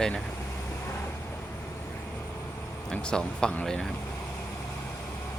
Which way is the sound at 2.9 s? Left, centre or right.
Centre.